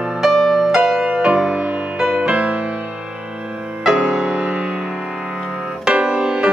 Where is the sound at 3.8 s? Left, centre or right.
Centre.